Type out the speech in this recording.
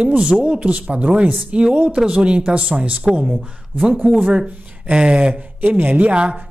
Temos outros padrões e outras orientações, como Vancouver, MLA,